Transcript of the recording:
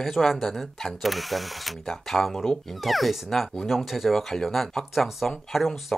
해줘야 한다는 단점이 있다는 것입니다. 다음으로 인터페이스나 운영체제와 관련한 확장성, 활용성,